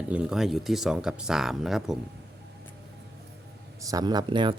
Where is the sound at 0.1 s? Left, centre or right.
Centre.